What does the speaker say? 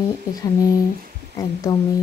এখানে একদমই।